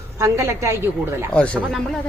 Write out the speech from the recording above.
Fungal attack കൂടുതലാണ്. അപ്പൊ നമ്മൾ.